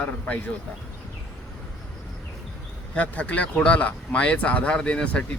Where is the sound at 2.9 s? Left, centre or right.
Centre.